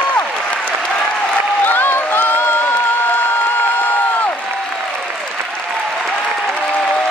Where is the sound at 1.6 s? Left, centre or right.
Left.